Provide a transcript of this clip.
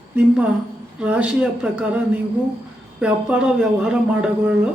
ನಿಮ್ಮ ರಾಶಿಯ ಪ್ರಕಾರ ನೀವು ವ್ಯಾಪಾರ ವ್ಯವಹಾರ.